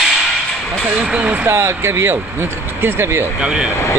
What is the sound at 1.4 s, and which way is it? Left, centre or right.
Speech, right.